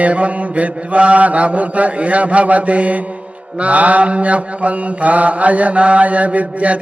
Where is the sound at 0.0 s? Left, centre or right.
Right.